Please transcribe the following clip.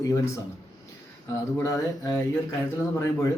ഈവൻസാണ്. അതുകൂടാതെ ഈ ഒരു കരുതലെന്ന് പറയുമ്പോൾ.